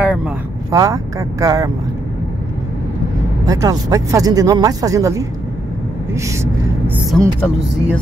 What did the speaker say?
Karma, vaca Karma. Vai fazenda enorme, mais fazenda ali. Ixi, Santa Luzia.